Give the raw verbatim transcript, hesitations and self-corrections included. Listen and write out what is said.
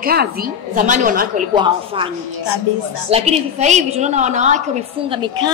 Kazi zamani wanawake walikuwa hawafanyi kabisa, lakini sasa hivi tunaona wanawake wamefunga mikanda.